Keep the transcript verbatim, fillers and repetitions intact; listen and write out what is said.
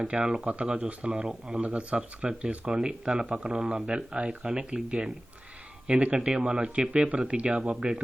Channel కొత్తగా చూస్తున్నారు, ముందుగా సబ్స్క్రైబ్ చేసుకోండి. దాని పక్కన ఉన్న బెల్ ఐకాన్ని క్లిక్ చేయండి. ఎందుకంటే మనం చెప్పే ప్రతి జాబ్ అప్డేట్.